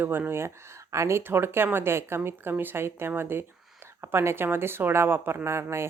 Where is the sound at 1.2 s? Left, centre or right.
Right.